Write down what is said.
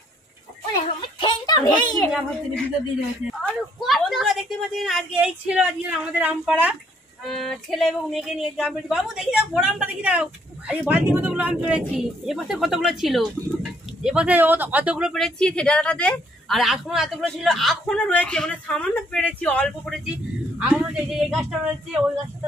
ওরে আমার ঠ্যাংটা ভেঙে। বন্ধুরা দেখতে পাচ্ছেন আজকে এই ছিল আজকে আমাদের আমপাড়া। ছেলে এবং মেয়েকে নিয়ে আম পেড়েছি। বাবু দেখি দাও, বড় আমটা দেখি দাও। আজকে বালতি কতগুলো আম পেড়েছি, এপাশে কতগুলো ছিল, এপাশে অতগুলো পেরেছি সে ডালাটাতে, আর এখনো এতগুলো ছিল, এখনো রয়েছে, মানে সামান্য পেরেছি, অল্প পেরেছি। এখনো এই গাছটা রয়েছে, ওই গাছটা।